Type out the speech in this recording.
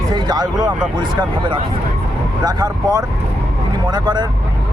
সেই জায়গাগুলো আমরা পরিষ্কারভাবে রাখি। রাখার পর তিনি মনে করেন।